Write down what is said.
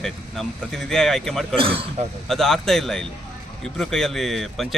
ನಮ್ಮ ಪ್ರತಿನಿಧಿಯಾಗಿ ಆಯ್ಕೆ ಮಾಡಿ ಕಳಿಸಿದ್ರು. ಅದು ಆಗ್ತಾ ಇಲ್ಲ ಇಲ್ಲಿ. ಇಬ್ಬರು ಕೈಯಲ್ಲಿ ಪಂಚಾಯತ್.